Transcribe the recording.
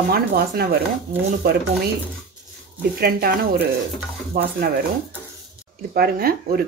வாசனை வரும். 3 பருப்புமே டிஃப்ரெண்ட்டான ஒரு வாசனை வரும். இது பாருங்கள், ஒரு